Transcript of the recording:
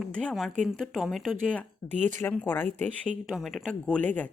মধ্যে আমার কিন্তু টমেটো যে দিয়েছিলাম কড়াইতে, সেই টমেটোটা গলে গেছে।